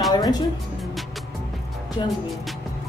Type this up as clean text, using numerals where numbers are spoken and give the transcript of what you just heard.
Jolly Rancher? No. Jelly bean.